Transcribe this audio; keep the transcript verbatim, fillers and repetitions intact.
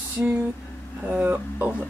Sur euh,